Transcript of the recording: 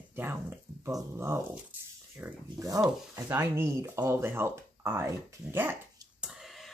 down below. There you go, as I need all the help I can get.